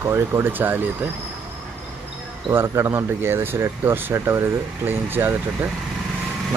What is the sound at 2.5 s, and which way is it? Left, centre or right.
Speech, right.